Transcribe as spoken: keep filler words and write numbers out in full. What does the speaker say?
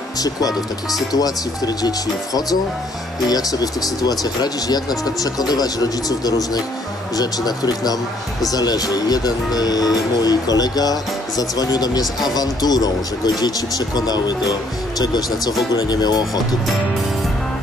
Przykładów takich sytuacji, w które dzieci wchodzą i jak sobie w tych sytuacjach radzić i jak na przykład przekonywać rodziców do różnych rzeczy, na których nam zależy. I jeden y, mój kolega zadzwonił do mnie z awanturą, że go dzieci przekonały do czegoś, na co w ogóle nie miał ochoty.